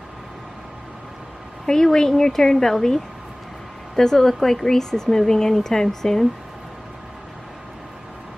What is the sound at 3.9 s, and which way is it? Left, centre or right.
Speech, centre.